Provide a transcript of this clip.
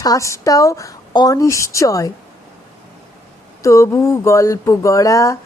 শ্বাসটাও অনিশ্চয়। তবু গল্প গড়া।